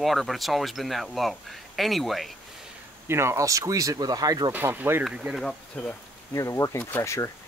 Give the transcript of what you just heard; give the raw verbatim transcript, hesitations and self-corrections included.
Water, but it's always been that low. Anyway, you know, I'll squeeze it with a hydro pump later to get it up to the near the working pressure.